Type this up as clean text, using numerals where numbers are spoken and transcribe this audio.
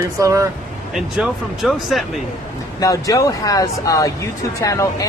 Summer. And Joe from Joe Sent Me. Now, Joe has a YouTube channel.